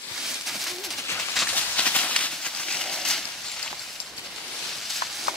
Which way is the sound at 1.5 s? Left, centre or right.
Left.